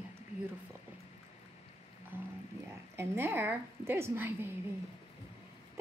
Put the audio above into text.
Beautiful. Yeah, and there's my baby.